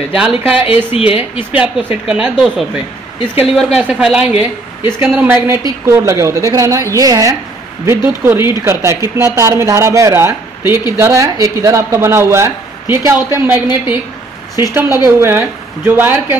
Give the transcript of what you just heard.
जहाँ लिखा है ACA, इस पर आपको सेट करना है 200 पे। इसके लीवर को ऐसे फैलाएंगे, इसके अंदर मैग्नेटिक कोर लगे होते हैं, देख रहे हैं ना, ये है विद्युत को रीड करता है, कितना तार में धारा बह रहा है। तो एक इधर है, एक इधर आपका बना हुआ है। तो ये क्या होते हैं, मैग्नेटिक सिस्टम लगे हुए हैं जो वायर के।